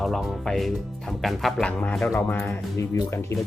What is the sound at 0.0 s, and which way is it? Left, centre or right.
Speech, centre.